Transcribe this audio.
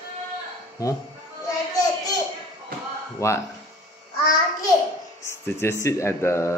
Huh? What? 姐姐 sit at the.